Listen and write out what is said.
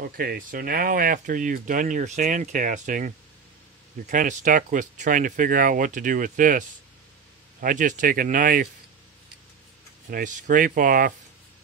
Okay, so now after you've done your sandcasting, you're kind of stuck with trying to figure out what to do with this. I just take a knife and I scrape off.